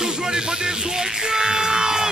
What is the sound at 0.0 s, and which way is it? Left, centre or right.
Music, right.